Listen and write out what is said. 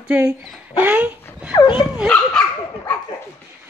Day. Hey.